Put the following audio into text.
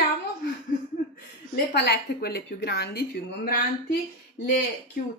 Le palette, quelle più grandi, più ingombranti, le cute.